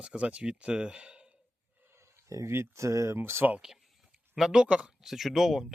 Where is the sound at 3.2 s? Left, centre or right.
Right.